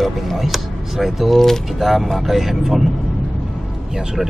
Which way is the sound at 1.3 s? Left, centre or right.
Centre.